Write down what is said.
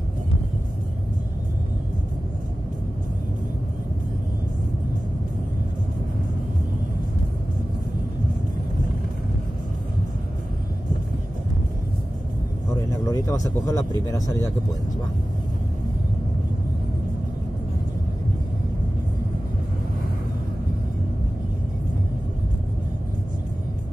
Ahora en la glorieta vas a coger la primera salida que puedas, va.